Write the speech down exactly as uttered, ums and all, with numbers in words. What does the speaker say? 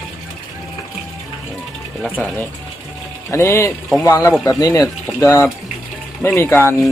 เป็นลักษณะนี้ อันนี้ผมวางระบบแบบนี้เนี่ย ผมจะ ไม่มีการ